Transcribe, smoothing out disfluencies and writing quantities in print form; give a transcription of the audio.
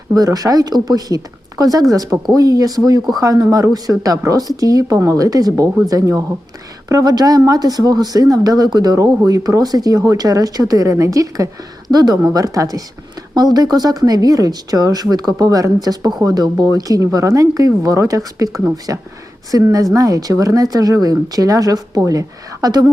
Вирушають у похід. Козак заспокоює свою кохану Марусю та просить її помолитись Богу за нього. Проводжає мати свого сина в далеку дорогу і просить його через 4 недільки додому вертатись. Молодий козак не вірить, що швидко повернеться з походу, бо кінь вороненький в воротях спіткнувся. Син не знає, чи вернеться живим, чи ляже в полі, а тому.